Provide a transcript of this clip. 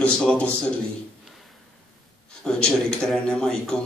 Doslova posedlý. Večery, které nemají konce.